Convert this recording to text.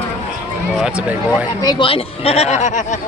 Oh, that's a big boy. A big one. Yeah.